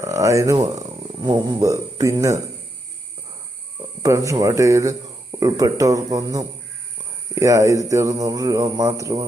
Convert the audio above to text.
അതിന് മുമ്പ് പിന്നെ പെൻഷൻ പട്ടികയിൽ ഉൾപ്പെട്ടവർക്കൊന്നും ഈ 1600 രൂപ മാത്രമേ.